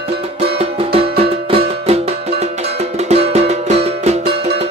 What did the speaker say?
(no speech)